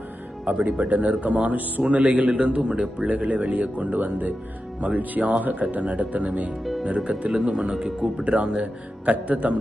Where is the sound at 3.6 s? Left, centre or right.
Right.